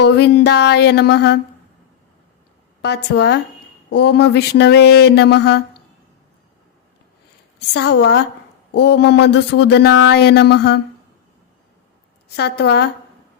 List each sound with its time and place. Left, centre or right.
0.0 s speech: left
2.8 s speech: left
7.7 s speech: left
12.4 s speech: left